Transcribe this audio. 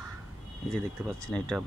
এই যে দেখতে পাচ্ছেন এটা।